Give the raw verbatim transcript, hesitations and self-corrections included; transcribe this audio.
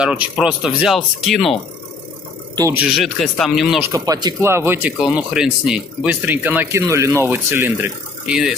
Короче, просто взял, скинул. Тут же жидкость там немножко потекла, вытекла, ну хрен с ней. Быстренько накинули новый цилиндрик. И